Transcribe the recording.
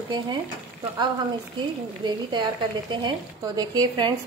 चुके हैं। तो अब हम इसकी ग्रेवी तैयार कर लेते हैं। तो देखिए फ्रेंड्स,